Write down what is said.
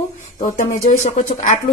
તો તમે જોઈ શકો છો કે આટલું.